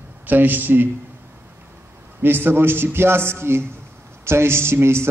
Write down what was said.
Części miejscowości Piaski, części miejscowości.